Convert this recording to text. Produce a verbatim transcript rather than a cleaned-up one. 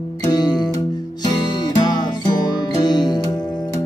미, 시, 라, 솔, 미.